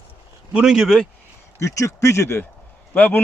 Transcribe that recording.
Bunun gibi küçük picidir. Ve bunu